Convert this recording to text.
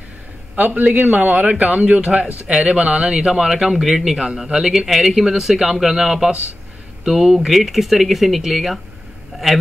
अब लेकिन हमारा काम जो था एरे बनाना नहीं था, हमारा काम ग्रेड निकालना था, लेकिन एरे की मदद से काम करना है हमारे पास। तो ग्रेड किस तरीके से निकलेगा?